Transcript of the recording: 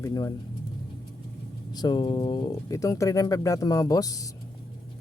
1. So, itong 395 natin, mga boss.